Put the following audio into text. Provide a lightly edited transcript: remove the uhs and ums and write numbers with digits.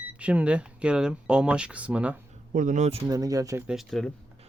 Şimdi gelelim ohmaj kısmına. Buradan ölçümlerini gerçekleştirelim.